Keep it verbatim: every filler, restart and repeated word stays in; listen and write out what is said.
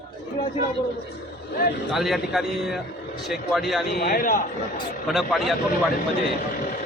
काल या ठिकाणी शेखवाडी आणि खडकवाडी या दोन्ही वाडींमध्ये.